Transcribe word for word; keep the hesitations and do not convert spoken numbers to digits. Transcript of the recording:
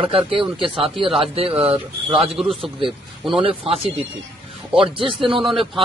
करके उनके साथी राजदेव राजगुरु सुखदेव, उन्होंने फांसी दी थी। और जिस दिन उन्होंने।